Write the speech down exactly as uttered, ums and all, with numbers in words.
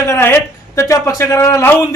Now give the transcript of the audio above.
आहेत, तर त्या पक्षकाराला लावून.